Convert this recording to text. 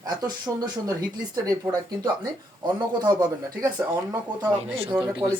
এত সুন্দর সুন্দর হিট লিস্টের এই প্রোডাক্ট কিন্তু আপনি অন্য কোথাও পাবেন না, ঠিক আছে? অন্য কোথাও আপনি এই ধরনের কোয়ালিটি।